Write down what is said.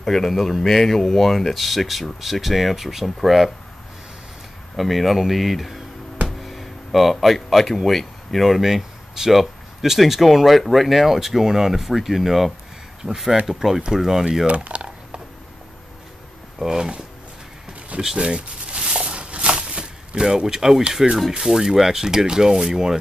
I got another manual one that's 6 or 6 amps or some crap. I mean, I don't need. I can wait. You know what I mean? So this thing's going right now. It's going on the freaking. As a matter of fact, I'll probably put it on the this thing. You know, which I always figure before you actually get it going, you want